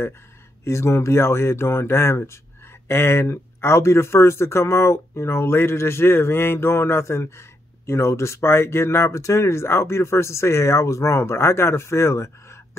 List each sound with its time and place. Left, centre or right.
0.7 s speech: left